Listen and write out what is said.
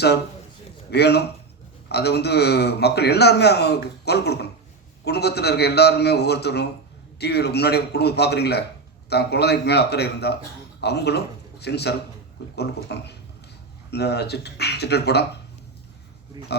Sensor வேணும். அதை வந்து மக்கள் எல்லாருமே குரல் கொடுக்கணும். குடும்பத்தில் இருக்க எல்லாருமே ஒவ்வொருத்தரும் டிவியில் முன்னாடி குடும்பம் பார்க்குறீங்களே, தான் குழந்தைக்கு மேலே அக்கறை இருந்தால் அவங்களும் சென்சார் குரல் கொடுக்கணும். இந்த சிற்றட் படம்.